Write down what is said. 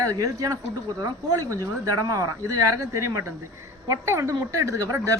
அதுக்கு ஹெல்த்தியான ஃபுட்டு கொடுத்தா தான் கோழி குஞ்சு வந்து தடமாக வரும். இது யாருக்கும் தெரிய மாட்டேங்குது. கொட்டை வந்து முட்டை எடுத்ததுக்கப்புறம்.